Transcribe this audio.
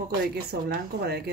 Poco de queso blanco para que